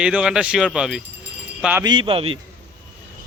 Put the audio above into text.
এই দোকানটা শিওর পাবি, পাবি পাবি।